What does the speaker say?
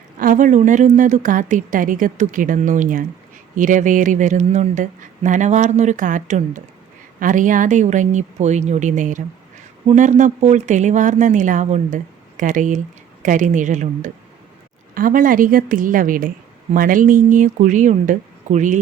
അവൾ ഉണരുന്നതു കാത്തിട്ടരികത്തു കിടന്നു ഞാൻ. ഇരവേറി വരുന്നുണ്ട്, നനവാർന്നൊരു കാറ്റുണ്ട്. അറിയാതെ ഉറങ്ങിപ്പോയി ഞൊടിനേരം. ഉണർന്നപ്പോൾ തെളിവാർന്ന നിലാവുണ്ട്, കരയിൽ കരിനിഴലുണ്ട്. അവൾ അരികത്തില്ലവിടെ. മണൽ നീങ്ങിയ കുഴിയുണ്ട്, കുഴിയിൽ.